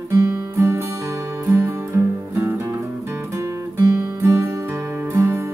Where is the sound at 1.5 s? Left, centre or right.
Right.